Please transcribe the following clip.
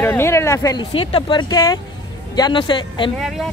Pero mire, la felicito porque ya no se...